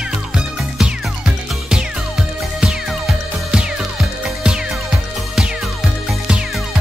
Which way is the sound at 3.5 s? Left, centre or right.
Centre.